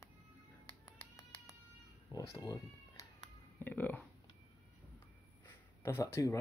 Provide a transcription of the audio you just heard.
Oh, it's not working. It will. That's that too, right?